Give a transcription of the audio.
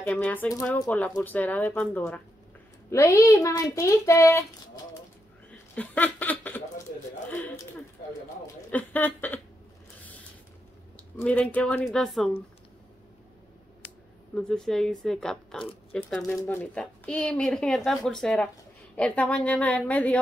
Que me hacen juego con la pulsera de Pandora. Luis, me mentiste. Miren qué bonitas son. No sé si ahí se captan, que están bien bonitas. Y miren esta pulsera. Esta mañana él me dio.